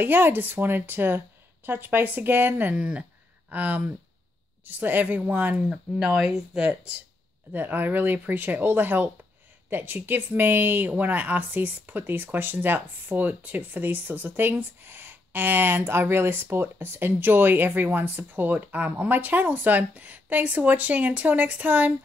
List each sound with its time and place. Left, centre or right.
0.0 s a woman's voice: right
2.7 s a woman's voice: right
5.7 s speech: centre
7.5 s a woman's voice: right